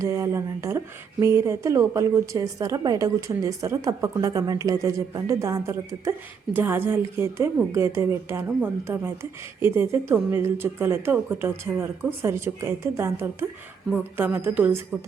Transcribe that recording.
చేయాలని అంటారు. మీరైతే లోపల కూర్చొని చేస్తారా, బయట కూర్చొని చేస్తారా, తప్పకుండా కమెంట్లో అయితే చెప్పండి. దాని తర్వాత అయితే జాజాలకి అయితే ముగ్గు అయితే పెట్టాను. మొత్తం అయితే ఇదైతే 9 చుక్కలు అయితే ఒకటి వచ్చే వరకు సరి చుక్క అయితే. దాని తర్వాత మొత్తం అయితే తులసి.